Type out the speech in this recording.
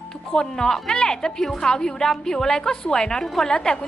ทุกคนเนาะนั่นแหละจะผิวขาวผิวดำผิวอะไรก็สวยเนาะทุกคนแล้วแต่คุณ